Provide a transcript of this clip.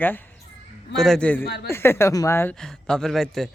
কোথায় তুই? মায়ের বাপের বাড়িতে।